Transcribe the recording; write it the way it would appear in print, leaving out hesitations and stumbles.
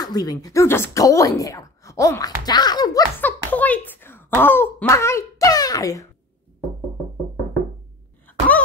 Leaving. They're just going there. Oh my god, what's the point? Oh my god! Oh.